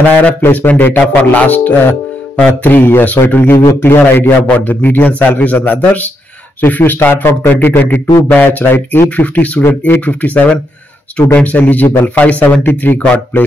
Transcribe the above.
NIRF placement data for last 3 years. So it will give you a clear idea about the median salaries and others. So if you start from 2022 batch, right, 857 students eligible, 573 got placed.